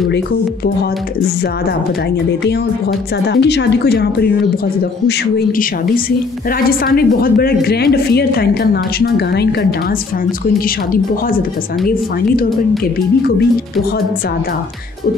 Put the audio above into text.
जोड़े को बहुत ज़्यादा बधाइयाँ देते हैं और बहुत ज़्यादा इनकी शादी को जहाँ पर इन्होंने बहुत ज़्यादा खुश हुए इनकी शादी से। राजस्थान में बहुत बड़ा ग्रैंड अफेयर था, इनका नाचना गाना, इनका डांस, फैंस को इनकी शादी बहुत ज़्यादा पसंद है। फाइनली तौर पर इनके बेबी को भी बहुत ज़्यादा।